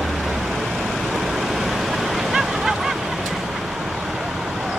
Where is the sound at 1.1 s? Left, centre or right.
Centre.